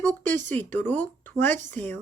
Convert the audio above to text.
회복될 수 있도록 도와주세요.